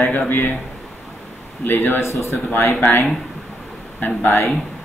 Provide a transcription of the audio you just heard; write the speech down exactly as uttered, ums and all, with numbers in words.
अब ये laser wise सोचते हैं तो by bank and by.